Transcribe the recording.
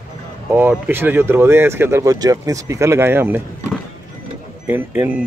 और पिछले जो दरवाजे हैं इसके अंदर वो जैपनीज स्पीकर लगाए हैं हमने। इन।